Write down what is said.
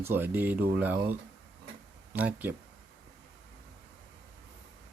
สวยดีดูแล้ว น่าเก็บ